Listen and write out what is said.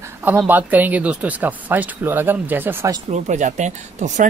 अब हम बात करेंगे दोस्तों इसका फर्स्ट फ्लोर। अगर हम जैसे फर्स्ट फ्लोर पर जाते हैं तो फ्रंट